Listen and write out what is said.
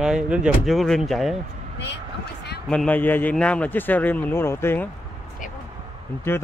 Đây, đến giờ mình chưa có Rin chạy á. Mình mà về Việt Nam là chiếc xe Rin mình mua đầu tiên á. Đẹp không? Mình chưa.